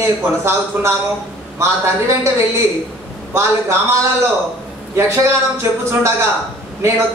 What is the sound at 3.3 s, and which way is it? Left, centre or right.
Speech, right.